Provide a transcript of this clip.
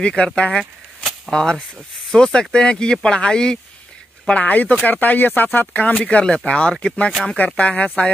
भी करता है। और सोच सकते हैं कि ये पढ़ाई तो करता ही है, साथ साथ काम भी कर लेता है। और कितना काम करता है शायद।